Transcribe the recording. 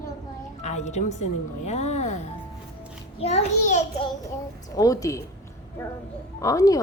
아, 이름 쓰는 거야? 여기에 여기. 어디? 여기. 아니야.